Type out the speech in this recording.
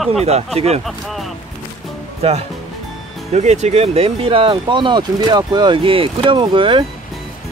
입니다 지금. 자, 여기 지금 냄비랑 버너 준비해 왔고요. 여기 끓여 먹을.